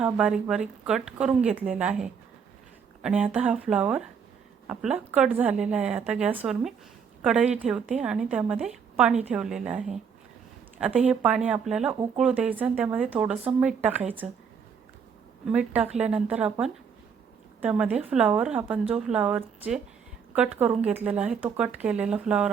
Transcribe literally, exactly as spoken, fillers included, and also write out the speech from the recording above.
हा बारीक बारीक कट करून घेतलेला आहे आणि आता हा फ्लावर आपला कट झालेला आहे. आता गॅसवर मी कढई ठेवते आणि त्यामध्ये पाणी ठेवलेलं आहे. आता हे पाणी आपल्याला उकळू द्यायचं आणि त्यामध्ये थोडंसं मीठ टाकायचं. मीठ टाकल्यानंतर आपण त्यामध्ये फ्लावर, आपण जो फ्लावरचे कट करून घेतलेला आहे तो कट केलेला फ्लावर.